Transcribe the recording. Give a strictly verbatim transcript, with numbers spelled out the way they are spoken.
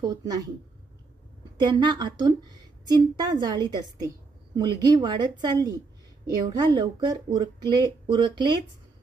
होत नाही. त्यांना आतून चिंता जाळीत असते. मुलगी वाढत चालली, एवढा लवकर उरकले उरकलेच.